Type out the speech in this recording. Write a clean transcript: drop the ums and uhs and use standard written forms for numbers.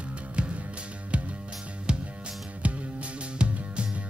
(no speech)